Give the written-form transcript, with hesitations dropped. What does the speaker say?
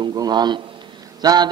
ၵုင်ႁွင်ႇ ၸႃႇတ